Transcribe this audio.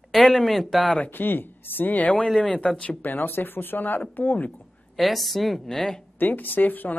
Elementar aqui, sim, é um elementar do tipo penal ser funcionário público. É sim, né? Tem que ser funcionário.